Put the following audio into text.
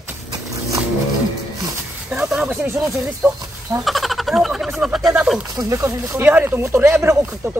Tanaw, tanaw, kasi sunod si Risto. Ha? Tanaw, bakit kasi mapatyan na to? Iya, dito motor. Eh, abi na ko.